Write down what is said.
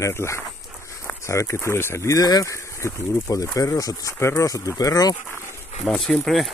Saber que tú eres el líder, que tu grupo de perros o tus perros o tu perro van siempre.